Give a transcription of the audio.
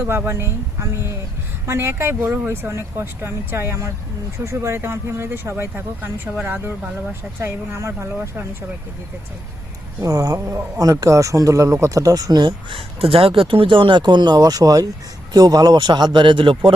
বাবা নেই, আমি মানে একাই বড় হয়েছে, অনেক কষ্ট। আমি চাই আমার শ্বশুরবাড়িতে আমার ফ্যামিলিতে সবাই থাকুক, আমি সবার আদর ভালোবাসা চাই এবং আমার ভালোবাসা আমি সবাইকে দিতে চাই। অনেক সুন্দর লাগলো কথাটা শুনে। তো যাই হোক, তুমি যখন এখন অসহায়, কেউ ভালোবাসা হাত বাড়িয়ে দিল পরে।